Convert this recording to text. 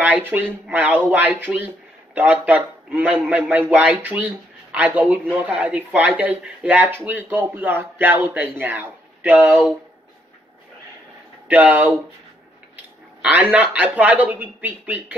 Tree, my other Y tree, my Y tree. I go with North Carolina Friday. It actually go be on Saturday now. So I probably gonna be.